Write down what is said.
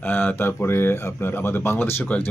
তারপরে আপনার আমাদের বাংলাদেশের কয়েকজন।